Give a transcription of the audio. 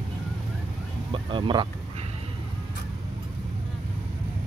Merak.